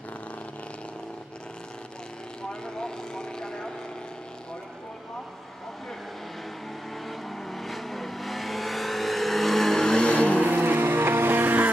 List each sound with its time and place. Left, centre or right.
2.6 s vehicle: centre
7.1 s vehicle: centre
10.0 s vehicle: left
10.4 s vehicle: right